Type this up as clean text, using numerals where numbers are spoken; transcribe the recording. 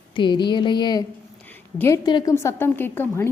தெரியலையே. கேட் திறக்கும் சத்தம் கேட்க மணி.